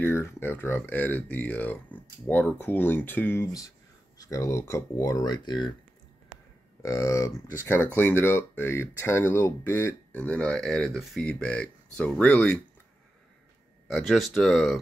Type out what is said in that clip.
After I've added the water cooling tubes, just got a little cup of water right there. Just kind of cleaned it up a tiny little bit, and then I added the feedback. So really, I just